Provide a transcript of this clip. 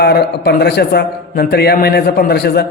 1500चा, नंतर या महिन्याचा 1500चा.